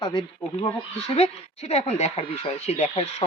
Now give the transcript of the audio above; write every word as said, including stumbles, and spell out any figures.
তাদের অভিভাবক হিসেবে, সেটা এখন দেখার বিষয়। সেই দেখার।